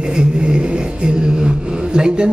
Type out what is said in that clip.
La Intendencia.